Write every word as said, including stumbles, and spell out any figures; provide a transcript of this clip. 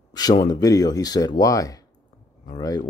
Showing the video, he said, why? All right.